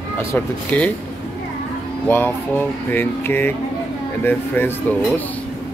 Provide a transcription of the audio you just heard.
Assorted cake, waffle, pancake, and then French toast.